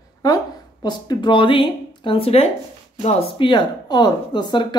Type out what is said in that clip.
First draw the, consider the sphere or the circle.